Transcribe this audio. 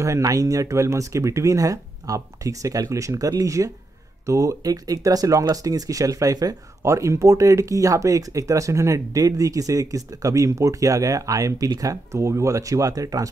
है 9 या 12 मंथ्स के बिटवीन है, आप ठीक से कैलकुलेशन कर लीजिए। तो एक तरह से लॉन्ग लास्टिंग इसकी शेल्फ लाइफ है। और इम्पोर्टेड की यहाँ पे एक तरह से उन्होंने डेट दी किसे किस कभी इंपोर्ट किया गया है, IMP लिखा है, तो वो भी बहुत अच्छी बात है।